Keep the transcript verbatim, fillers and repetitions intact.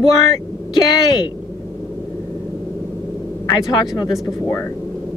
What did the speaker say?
Weren't gay. I talked about this before.